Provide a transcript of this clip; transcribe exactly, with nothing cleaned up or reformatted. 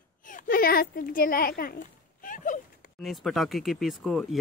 मैंने आज तक जलाया कहाँ है। हमने इस पटाखे के पीस को।